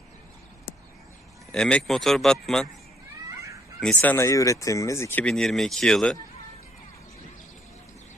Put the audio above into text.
Emek Motor Batman. Nisan ayı üretimimiz 2022 yılı.